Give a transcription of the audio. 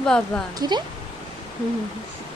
বাবা, কি রে?